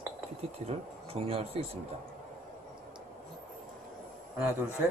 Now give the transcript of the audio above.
PTT를 종료할 수 있습니다. 하나, 둘, 셋.